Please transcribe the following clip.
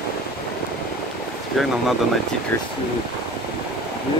Теперь нам надо найти красивую.